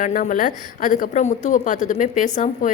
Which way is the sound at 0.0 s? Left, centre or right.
Left.